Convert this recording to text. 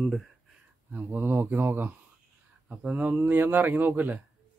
ഉണ്ട്, നമുക്കൊന്ന് നോക്കി നോക്കാം. അപ്പം ഒന്ന് നീ ഒന്ന് ഇറങ്ങി നോക്കില്ലേ?